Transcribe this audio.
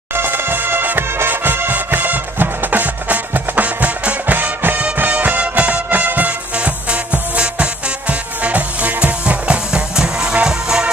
(no speech)